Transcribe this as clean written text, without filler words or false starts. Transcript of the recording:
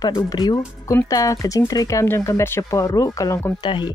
Pat ubriu kumta kajing trikam jong kemet shaporu kalong kumtahi.